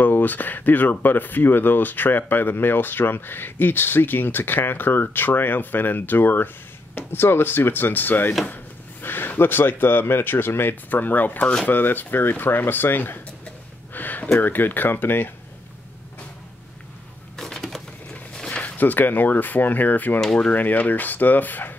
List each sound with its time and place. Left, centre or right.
0.0 s speech: left
13.9 s a sound: left
14.4 s speech: left
17.4 s a sound: centre
18.5 s speech: left
20.2 s speech: centre
20.5 s speech: left